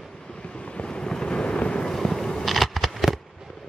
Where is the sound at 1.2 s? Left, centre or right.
Left.